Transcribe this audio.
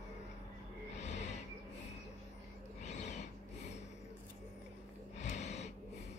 (no speech)